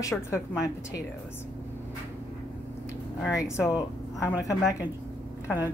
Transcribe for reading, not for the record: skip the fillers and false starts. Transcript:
Pressure cook my potatoes. All right, so I'm gonna come back and kind of